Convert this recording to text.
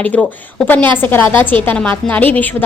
ಮಾಡಿದರು. ಉಪನ್ಯಾಸಕರಾದ ಚೇತನ ಮಾತನಾಡಿ, ವಿಶ್ವದ